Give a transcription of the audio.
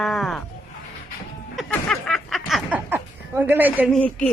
มันก็เลยจะมีกลิ่น